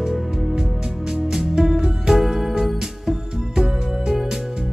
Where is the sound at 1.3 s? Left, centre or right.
Centre.